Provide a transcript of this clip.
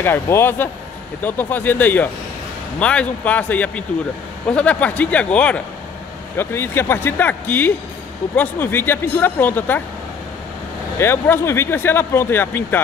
Garbosa. Então eu tô fazendo aí, ó, mais um passo aí a pintura. Moçada, a partir de agora, eu acredito que a partir daqui, o próximo vídeo é a pintura pronta, tá? É, o próximo vídeo vai ser ela pronta já, pintada.